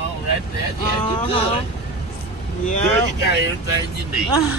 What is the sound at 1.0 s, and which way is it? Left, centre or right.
Speech, centre.